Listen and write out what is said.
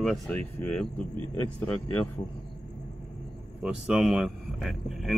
Safe. You have to be extra careful for someone.